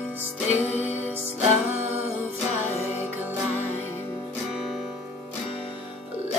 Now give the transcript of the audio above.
This love like a lime.